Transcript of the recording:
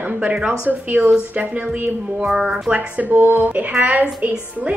But it also feels definitely more flexible. It has a slit.